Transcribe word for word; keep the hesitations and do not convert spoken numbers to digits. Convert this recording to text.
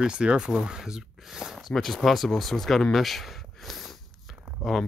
Increase the airflow as, as much as possible. So it's got a mesh um,